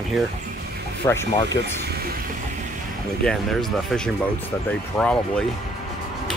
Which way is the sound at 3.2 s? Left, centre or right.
Centre.